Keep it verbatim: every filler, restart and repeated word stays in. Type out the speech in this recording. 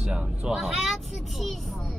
想坐好。我还要吃起司。